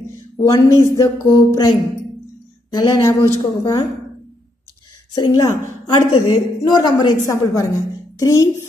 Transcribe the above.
1 is the coprime. நல்லா ஞாபகம் வச்சுக்கோங்கப்பா, சரிங்களா? அடுத்தது இன்னொரு நம்பர் எக்ஸாம்பிள் பாருங்கள். 3.